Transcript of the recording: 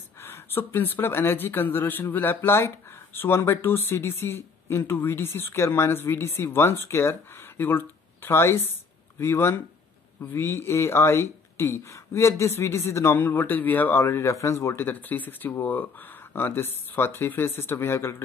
So principle of energy conservation will apply. So 1 by 2 CDC into VDC square minus VDC1 square equal to thrice V1 VAIT, where this VDC is the nominal voltage. We have already reference voltage at 360 volt. This for three phase system we have calculated.